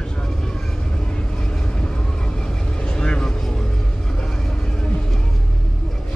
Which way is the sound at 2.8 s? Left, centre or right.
Left.